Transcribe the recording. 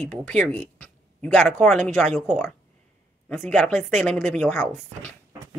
People, period. You got a car, let me drive your car. And so you got a place to stay, let me live in your house.